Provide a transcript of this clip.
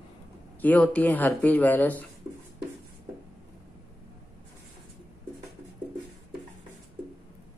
ये होती है हर्पीज वायरस।